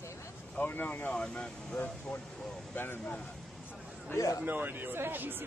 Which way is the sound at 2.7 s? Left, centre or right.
Left.